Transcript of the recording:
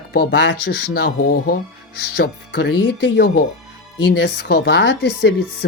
Побачиш нагого, щоб вкрити його і не сховатися від.